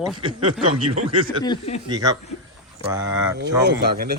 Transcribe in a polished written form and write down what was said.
กล้องกินผมคือนี่ครับฝากช่อง ฝากกันด้วย